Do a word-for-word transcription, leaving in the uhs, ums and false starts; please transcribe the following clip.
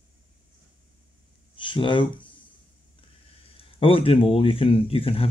Slow. I won't do them all. You can you can have.